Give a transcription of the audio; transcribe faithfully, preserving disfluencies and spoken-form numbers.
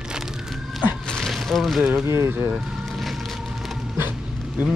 여러분들, 여기에 이제.